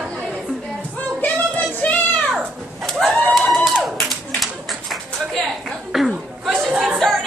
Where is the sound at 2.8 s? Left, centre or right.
Centre.